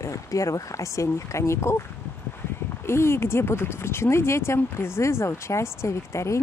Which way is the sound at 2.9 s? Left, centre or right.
Left.